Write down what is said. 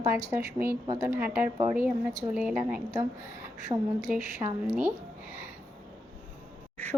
5-10 minute মতন হাঁটার পরেই আমরা চলে এলাম একদম সমুদ্রের সামনে।